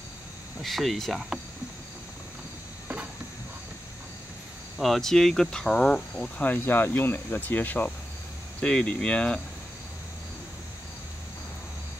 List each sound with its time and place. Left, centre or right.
0.6 s speech: centre
4.7 s speech: centre